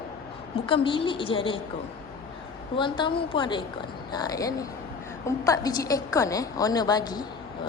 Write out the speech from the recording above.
Bukan bilik je ada aircon. Ruang tamu pun ada aircon. Ha, yang ni. Empat biji aircon eh, owner bagi.